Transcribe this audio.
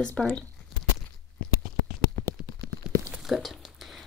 This part. Good.